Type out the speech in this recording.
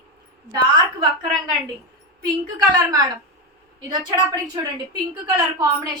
Dark వక్కరంగా అండి, pink colour madam. ఇది వచ్చేటప్పటికి చూడండి, pink colour combination.